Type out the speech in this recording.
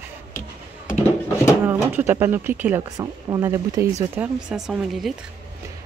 On a vraiment toute la panoplie Kellogg's, hein. On a la bouteille isotherme, 500 ml.